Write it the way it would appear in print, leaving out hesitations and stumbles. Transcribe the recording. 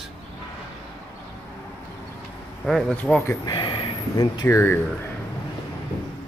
All right, let's walk it. Interior.